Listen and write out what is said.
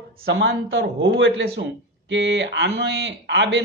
સમાંતર હોવું એટલે શું? કે આને આ બે.